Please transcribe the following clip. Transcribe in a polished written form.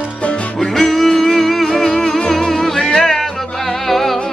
Louisiana bound.